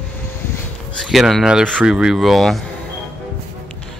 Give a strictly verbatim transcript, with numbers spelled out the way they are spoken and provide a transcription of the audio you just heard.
Let's get another free reroll.